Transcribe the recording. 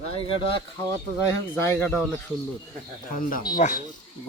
জায়গাটা খাওয়া তো যাই হোক, জায়গাটা অনেক সুন্দর, ঠান্ডা। বাহ।